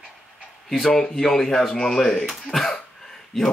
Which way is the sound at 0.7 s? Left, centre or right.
Centre.